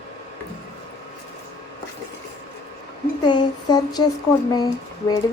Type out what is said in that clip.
అంతే, సర్వ్ చేసుకోవడమే. వేడి.